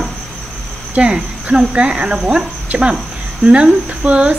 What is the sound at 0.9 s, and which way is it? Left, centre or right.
Speech, right.